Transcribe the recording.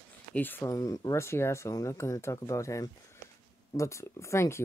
He's from Russia, so I'm not gonna talk about him. But thank you.